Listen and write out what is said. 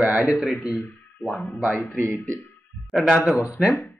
Value എത്ര കിട്ടി? 1/3 കിട്ടി. രണ്ടാമത്തെ ക്വസ്റ്റ്യൻ.